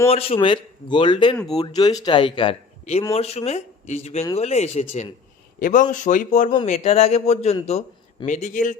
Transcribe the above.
মরশুমের golden boot জয়ী striker এই মরশুমে ইস্টবেঙ্গলে এসেছেন এবং সই পর্ব মেটার আগে পর্যন্ত মেডিকেল।